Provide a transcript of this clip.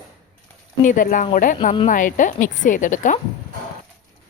ഇനി ഇതെല്ലാം കൂടെ നന്നായിട്ട് മിക്സ് ചെയ്തെടുക്കാം.